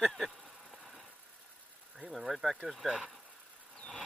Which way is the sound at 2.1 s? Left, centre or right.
Centre.